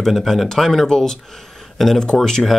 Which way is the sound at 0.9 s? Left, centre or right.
Centre.